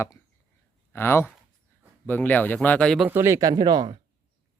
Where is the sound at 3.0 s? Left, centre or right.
Right.